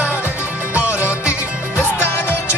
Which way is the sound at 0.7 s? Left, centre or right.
Right.